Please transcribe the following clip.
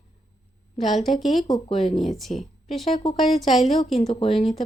ডালটাকে কুক করে নিয়েছি। প্রেশার কুকারে চাইলেও কিন্তু করে নিতে।